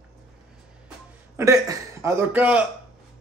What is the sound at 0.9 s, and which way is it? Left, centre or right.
A man's voice, centre.